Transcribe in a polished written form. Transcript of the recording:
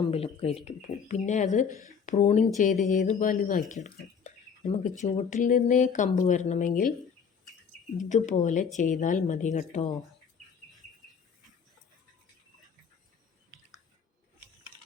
കമ്പിലൊക്കെ ഇരിക്കും പൂ. പിന്നെ അത് പ്രൂണിങ് ചെയ്ത് ചെയ്ത് വലുതാക്കിയെടുക്കണം. നമുക്ക് ചുവട്ടിൽ നിന്നേ കമ്പ് വരണമെങ്കിൽ ഇതുപോലെ ചെയ്താൽ മതി കേട്ടോ.